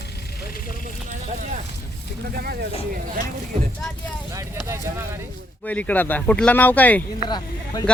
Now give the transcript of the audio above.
बैल इकडं आता कुठलं नाव काय?